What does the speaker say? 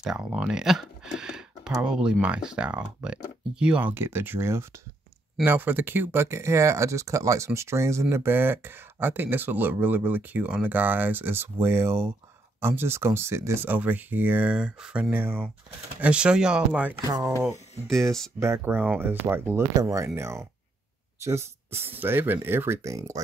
Style on it. Probably my style, but you all get the drift. Now for the cute bucket hat, I just cut like some strings in the back. I think this would look really, really cute on the guys as well. I'm just gonna sit this over here for now and show y'all like how this background is like looking right now. Just saving everything.